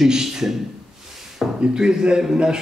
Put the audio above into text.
Czyśćcem. I tu jest nasz.